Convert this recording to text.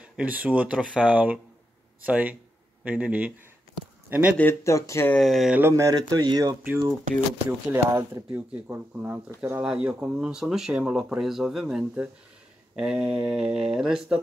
Il suo trofeo, sai, vedi lì. E mi ha detto che lo merito io più che gli altri, più che qualcun altro che era là. Io come non sono scemo l'ho preso ovviamente. Ed è stato.